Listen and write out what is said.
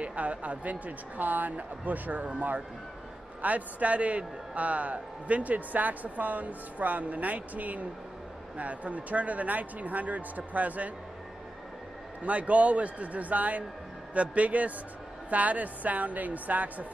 A vintage Conn, a Buescher, or Martin. I've studied vintage saxophones from the turn of the 1900s to present. My goal was to design the biggest, fattest sounding saxophone.